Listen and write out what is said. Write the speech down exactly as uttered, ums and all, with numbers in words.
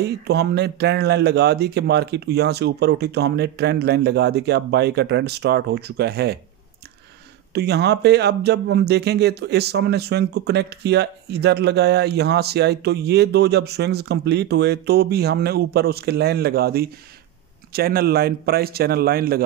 तो हमने trend line लगा दी कि मार्केट यहाँ से ऊपर उठी, तो हमने ट्रेंड लाइन लगा दी कि अब बाई का ट्रेंड स्टार्ट हो चुका है। तो यहाँ पे अब जब हम देखेंगे तो इस हमने स्विंग को कनेक्ट किया, इधर लगाया, यहाँ से आई, तो ये दो जब स्विंग्स कंप्लीट हुए तो भी हमने ऊपर उसके लाइन लगा दी, channel line, price channel line लगा।